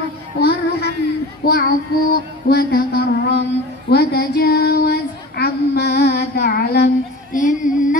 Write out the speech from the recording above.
Warham wa'fu wa takarram wa tajawaz amma ta'lam. Inna.